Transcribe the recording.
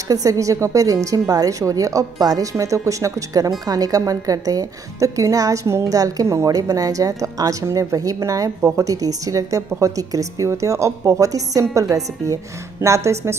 आजकल सभी जगहों पर रिमझिम बारिश हो रही है और बारिश में तो कुछ ना कुछ गर्म खाने का मन करता है, तो क्यों ना आज मूंग दाल के मंगोड़े बनाए जाए। तो आज हमने वही बनाए, बहुत ही टेस्टी लगते हैं, बहुत ही क्रिस्पी होते हैं और बहुत ही सिंपल रेसिपी है। ना तो इसमें।